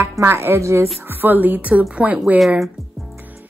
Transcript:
My edges fully to the point where